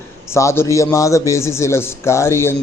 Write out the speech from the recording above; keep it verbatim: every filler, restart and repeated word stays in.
சாதுரியமாக பேசி சில காரியங்கள்.